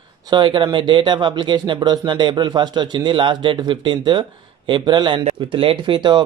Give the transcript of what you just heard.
So ఇక్కడ మీ date of application ఎప్పుడు వస్తుందంటే ఏప్రిల్ 1 వచ్చింది. Last date 15th April and with late ఫీతో.